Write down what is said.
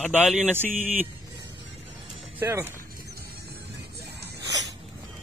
Dali na si Sir.